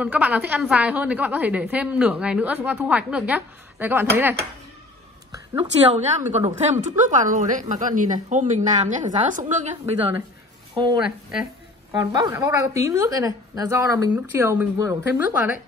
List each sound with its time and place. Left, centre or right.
0.0 s a woman's voice: centre
5.5 s a woman's voice: right